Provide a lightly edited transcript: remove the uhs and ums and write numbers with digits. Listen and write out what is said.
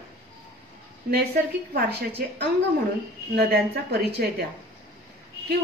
नैसर्गिक वारशाचे अंग म्हणून नद्यांचा परिचय द्या.